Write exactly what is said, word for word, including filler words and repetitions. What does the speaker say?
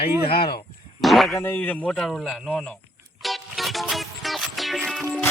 ઈ હારો. મારા કને ઈ છે મોટા રોલા નો નો.